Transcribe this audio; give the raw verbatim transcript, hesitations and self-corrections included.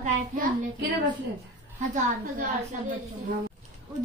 गए थे हम लेके। कितने पैसे? हजार रुपये सब बच्चों।